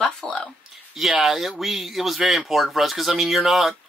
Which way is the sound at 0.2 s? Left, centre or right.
Centre.